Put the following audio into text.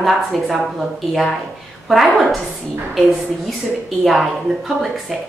That's an example of AI. What I want to see is the use of AI in the public sector.